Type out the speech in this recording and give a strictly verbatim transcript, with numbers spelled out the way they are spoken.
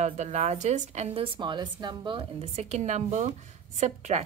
Out the largest and the smallest number in the second number, subtract.